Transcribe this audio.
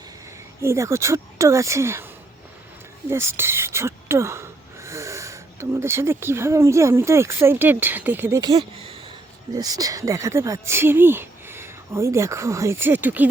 এই দেখো ছোট্ট গাছে, জাস্ট ছোট্ট। তোমাদের সাথে কিভাবে আমি তো এক্সাইটেড দেখে দেখে জাস্ট দেখাতে পাচ্ছি আমি। ওই দেখো হয়েছে টুকি।